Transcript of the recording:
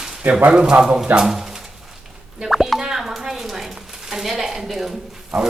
เก็บไว้เป็นความทรงจำ เดี๋ยวปีหน้ามาให้ใหม่ อันเนี้ยแหละอันเดิม เอาไป